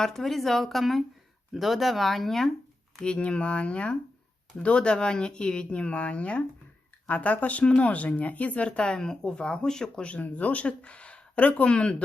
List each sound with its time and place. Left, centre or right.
0.0 s speech: centre
3.0 s speech: left
10.1 s speech: left